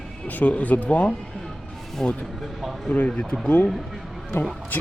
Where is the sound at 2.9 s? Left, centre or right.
Left.